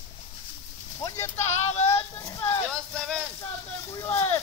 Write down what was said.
On je tahá ven, ten pes! Vylezte ven! To je můj les!